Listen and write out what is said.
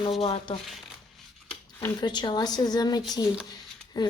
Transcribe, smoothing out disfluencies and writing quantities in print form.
Почалася заметіль.